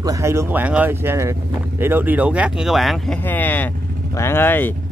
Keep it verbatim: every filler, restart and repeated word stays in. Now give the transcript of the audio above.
Là hay luôn các bạn ơi, xe này để đi đổ rác nha các bạn. Các bạn ơi.